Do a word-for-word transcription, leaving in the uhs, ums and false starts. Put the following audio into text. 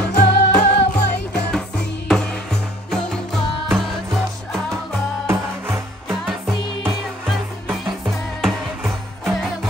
هەوای دەسی دڵ.